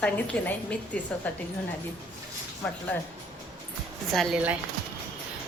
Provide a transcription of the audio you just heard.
सांगितली नाही, मीच तिच्यासाठी घेऊन आली. म्हटलं झालेलं आहे.